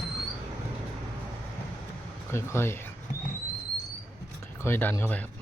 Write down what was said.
ค่อยๆ ค่อยๆดันเข้าไปครับ